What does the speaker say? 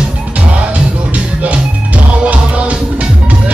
Àánú lórí gbà lọ́wọ́ Ọlọ́run.